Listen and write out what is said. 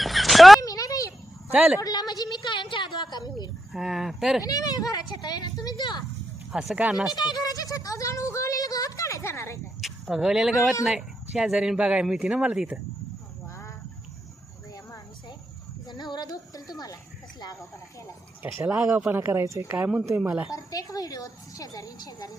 मी नाही बाई. चल. सोडला म्हणजे मी कायमच्या आदवा कमी होईल. हा तर. मी नाही बाई घरात छता आहे ना, तुम्ही जा. असं का नसतं. तुम्ही काय घराच्या छतावर जाऊन उगवलेलं गवत काढायला जाणार आहे का? बघवलेलं गवत नाही, शेजारीन बघाय मिळते ना मला तिथं. वा बया माणूस आहे, तुझा नवरा धोपटेल तुम्हाला कसला आगाऊपणा केला. कशाला आगावपणा करायचंय, काय म्हणतोय मला? प्रत्येक व्हिडिओ शेजारी शेजारी.